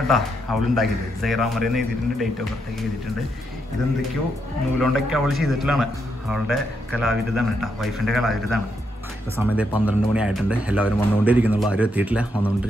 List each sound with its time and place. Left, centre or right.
0.1 s a man's voice: centre
4.7 s a man's voice: centre